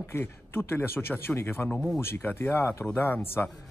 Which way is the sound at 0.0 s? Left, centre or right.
Left.